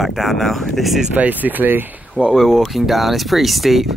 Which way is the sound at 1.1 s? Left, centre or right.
Right.